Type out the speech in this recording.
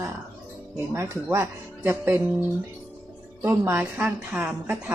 เห็นไหมถึงว่าจะเป็น ต้นไม้ข้างทางมันก็ท